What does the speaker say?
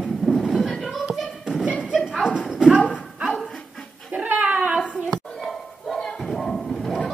Super, dolů, čep, čep, čep, au, au, au. Krásně.